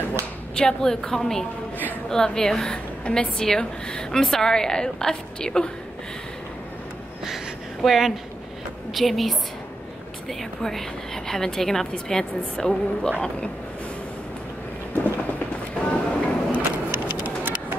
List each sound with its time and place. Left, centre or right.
0.6 s a woman's voice: centre
7.8 s a woman's voice: centre
15.8 s music: left
17.1 s music: right